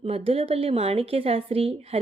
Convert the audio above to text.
Maddulapalli Manikya Sastry.